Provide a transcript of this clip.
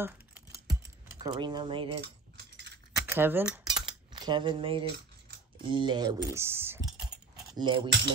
Karina made it. Kevin made it. Lewis.